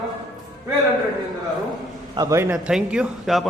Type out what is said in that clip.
1200ની અંદર આ રૂમ. આ ભાઈને thank you કે.